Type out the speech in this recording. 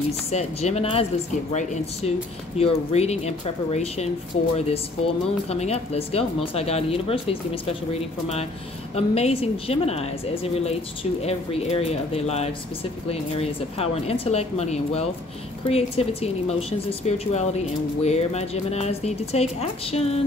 You set, Geminis? Let's get right into your reading and preparation for this full moon coming up. Let's go. Most High God in the universe, please give me a special reading for my amazing Geminis as it relates to every area of their lives, specifically in areas of power and intellect, money and wealth, creativity and emotions and spirituality, and where my Geminis need to take action.